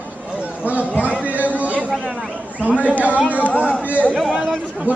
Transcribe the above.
మన పార్టీ ఏమో సమైక్య ఆంధ్ర పార్టీ.